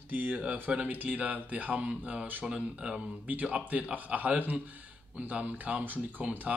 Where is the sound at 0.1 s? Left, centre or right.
Right.